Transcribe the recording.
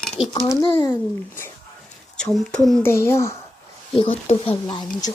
이거는 점토인데요. 이것도 별로 안 좋.